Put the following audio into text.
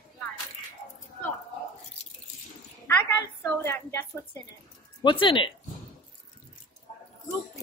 So, I got a soda, and guess what's in it? What's in it? Root beer.